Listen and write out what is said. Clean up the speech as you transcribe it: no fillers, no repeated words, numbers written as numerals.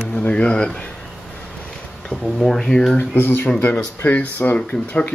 And then I got a couple more here. This is from Dennis Pace out of Kentucky.